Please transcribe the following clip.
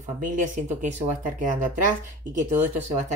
Familia, siento que eso va a estar quedando atrás y que todo esto se va a estar